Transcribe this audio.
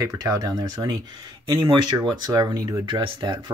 Paper towel down there, so any moisture whatsoever, we need to address that.